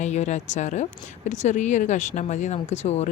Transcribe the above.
ഈ ഒരു അച്ചാർ ഒരു ചെറിയൊരു കഷ്ണം മതി നമുക്ക് ചോറ്.